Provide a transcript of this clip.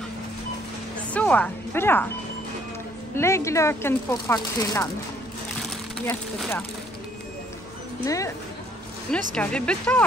Så, bra. Lägg löken på packhyllan. Jättebra. Nu ska vi betala.